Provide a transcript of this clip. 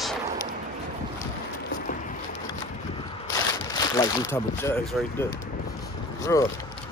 Like them type of jags right there. Real.